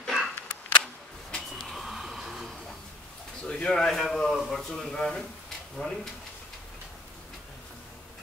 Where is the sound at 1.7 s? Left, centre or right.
Centre.